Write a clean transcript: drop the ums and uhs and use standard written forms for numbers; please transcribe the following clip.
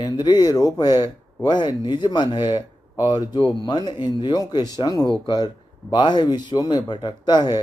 इंद्रिय रूप है वह निज मन है, और जो मन इंद्रियों के संग होकर बाह्य विषयों में भटकता है।